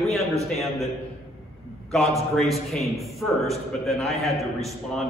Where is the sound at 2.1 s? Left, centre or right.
Centre.